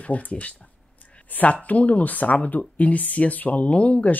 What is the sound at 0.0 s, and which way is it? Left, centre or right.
Speech, left.